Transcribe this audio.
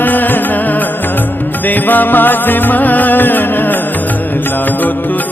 देवा माझे मन लागो.